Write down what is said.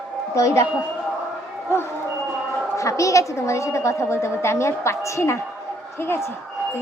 তো ওই দেখো, হাঁপিয়ে গেছি তোমাদের সাথে কথা বলতে বলতে, আমি আর পাচ্ছি না, ঠিক আছে।